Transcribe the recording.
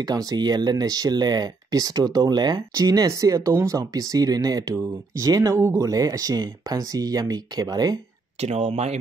ကောင်စီရဲ့လက်နက်၈လက်ပစ္စတို၃လက်ကျည်နဲ့စစ်အသုံးဆောင်ပစ္စည်းတွေနဲ့အတူရဲ2ဦးကိုလည်းအရှင်ဖမ်းဆီးရမိခဲ့ပါတယ်။ကျွန်တော်မိုင်း။